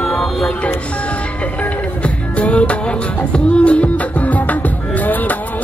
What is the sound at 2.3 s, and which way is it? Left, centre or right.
Music, left.